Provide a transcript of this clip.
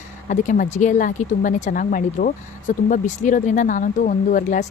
ಅದಕ್ಕೆ ಮಜ್ಜಿಗೆ ಎಲ್ಲ ಹಾಕಿ ತುಂಬಾ ಚೆನ್ನಾಗಿ ಮಾಡಿದರು. ಸೊ ತುಂಬ ಬಿಸಿಲಿರೋದ್ರಿಂದ ನಾನಂತೂ 1.5 ಗ್ಲಾಸ್.